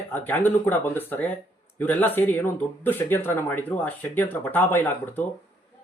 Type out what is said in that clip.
ಆ ಗ್ಯಾಂಗನ್ನು ಕೂಡ ಬಂಧಿಸ್ತಾರೆ. ಇವರೆಲ್ಲ ಸೇರಿ ಏನೋ ಒಂದು ದೊಡ್ಡ ಷಡ್ಯಂತ್ರನ ಮಾಡಿದ್ರು. ಆ ಷಡ್ಯಂತ್ರ ಬಟಾಬೈಲಾಗ್ಬಿಡ್ತು.